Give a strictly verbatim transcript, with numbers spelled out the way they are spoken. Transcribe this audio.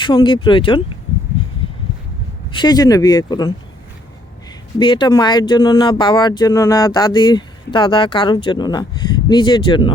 সঙ্গী প্রয়োজন, সেই জন্য বিয়ে করুন। বিয়েটা মায়ের জন্য না, বাবার জন্য না, দাদি দাদা কারোর জন্য না, নিজের জন্য।